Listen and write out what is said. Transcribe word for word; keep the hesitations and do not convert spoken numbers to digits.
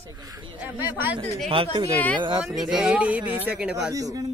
भाई फालतू रेडी कोनी है, फालतू रेडी है, आप रेडी बीस सेकंड फालतू।